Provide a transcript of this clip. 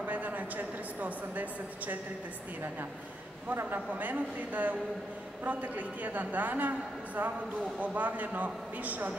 Provedeno je 484 testiranja. Moram napomenuti da je u proteklih tjedan dana u zavodu obavljeno više od